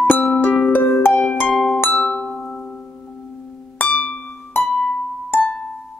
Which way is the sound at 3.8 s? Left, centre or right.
Left.